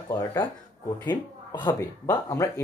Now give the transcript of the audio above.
করাটা কঠিন হবে বা আমরা।